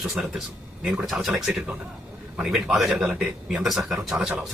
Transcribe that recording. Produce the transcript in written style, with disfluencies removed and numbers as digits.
చూస్తున్నారని తెలుసు. నేను కూడా చాలా చాలా ఎక్సైటెడ్గా ఉన్నాను. మన ఈవెంట్ బాగా జరగాలంటే మీ అందరి సహకారం చాలా చాలా అవసరం.